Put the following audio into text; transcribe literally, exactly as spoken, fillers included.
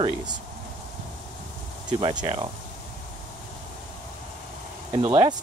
Series to my channel. In the last